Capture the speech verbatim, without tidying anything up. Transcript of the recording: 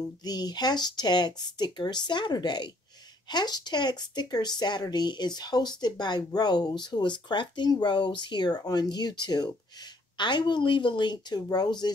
The hashtag Sticker Saturday. Hashtag Sticker Saturday is hosted by Rose, who is Crafting Rose here on YouTube. I will leave a link to Rose's